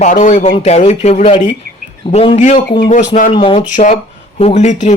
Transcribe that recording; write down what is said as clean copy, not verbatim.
12 এবং 13ই ফেব্রুয়ারি বঙ্গীয় কুম্ভ স্নান মহোৎসব হুগলি।